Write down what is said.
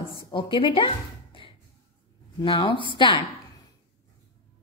Okay, beta? Now start.